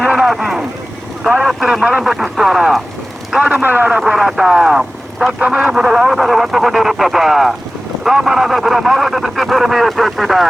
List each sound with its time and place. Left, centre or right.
0.1 s a sound: centre
1.4 s speech: centre
1.8 s speech: centre
2.0 s speech: centre
3.5 s speech: right
3.9 s speech: centre
5.4 s speech: centre